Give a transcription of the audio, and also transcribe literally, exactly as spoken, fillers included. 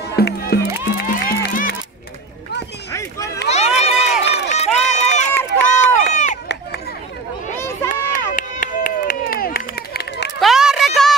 ¡Corre, corre!